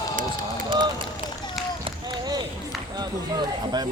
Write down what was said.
오, 잘한다. 다발.